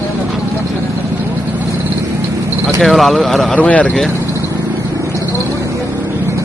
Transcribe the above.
Okay, எவ்வளோ அருமையாக இருக்குது.